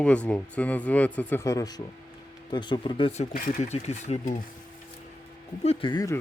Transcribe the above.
Повезло, це називається, це хорошо. Так що прийдеться купити тільки слюду. Купити, вирізати.